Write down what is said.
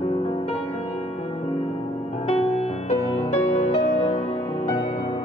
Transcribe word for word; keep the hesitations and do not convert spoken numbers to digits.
(no speech)